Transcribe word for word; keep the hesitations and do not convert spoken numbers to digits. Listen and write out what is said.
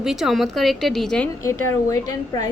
খুবই চমৎকার একটা ডিজাইন। এটার wait and price.